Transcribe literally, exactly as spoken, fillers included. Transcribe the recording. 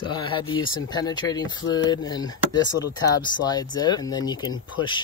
So I had to use some penetrating fluid, and this little tab slides out, and then you can push.